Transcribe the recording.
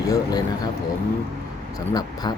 เยอะเลยนะครับผมสำหรับพระ